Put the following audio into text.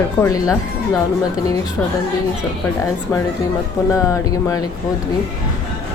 ತಡ್ಕೊಳ್ಳಿಲ್ಲ. ನಾನು ಮತ್ತು ನಿರೀಕ್ಷಾ ಬಂದು ಸ್ವಲ್ಪ ಡ್ಯಾನ್ಸ್ ಮಾಡಿದ್ವಿ ಮತ್ತು ಪುನಃ ಅಡುಗೆ ಮಾಡ್ಲಿಕ್ಕೆ ಹೋದ್ವಿ.